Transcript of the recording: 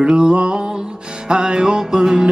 Alone, I opened.